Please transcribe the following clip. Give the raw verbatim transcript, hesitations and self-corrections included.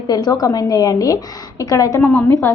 తెలుసో కమెంట్ చేయండి. ఇక్కడైతే మా మమ్మీ ఫస్ట్.